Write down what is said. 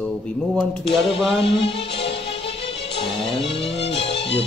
So we move on to the other one, and you